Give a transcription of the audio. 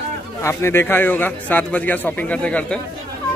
आपने देखा ही होगा, 7 बज गया शॉपिंग करते करते।